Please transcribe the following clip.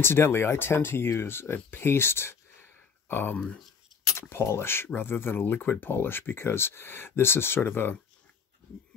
Incidentally, I tend to use a paste polish rather than a liquid polish because this is sort of a